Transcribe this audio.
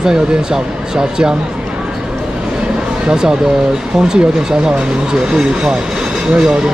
有点小小僵，小小的空气有点小小的凝结，不愉快，因为有点。